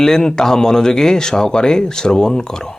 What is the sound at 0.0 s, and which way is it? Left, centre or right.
Speech, centre.